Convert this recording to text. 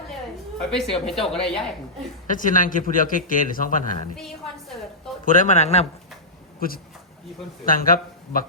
ไปเสือให้เจ้าก็ได้ย้าย ถ้าสินั่งกินผู้เดียวเก๋ๆนี่2,500นี่ ฟรีคอนเสิร์ตโต๊ะ ผู้ใดมานั่งนำกูสิ นั่งกับบัก